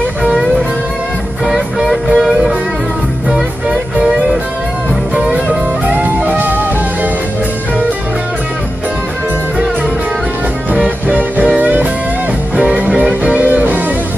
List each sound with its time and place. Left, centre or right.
1.4 s music: centre
4.0 s music: centre
5.3 s music: right
10.7 s music: right